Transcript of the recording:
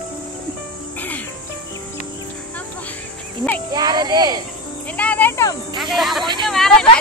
யாரது? என்ன வேண்டும்?